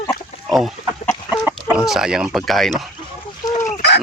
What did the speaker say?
Oh. Oh, sayang ang pagkain, oh.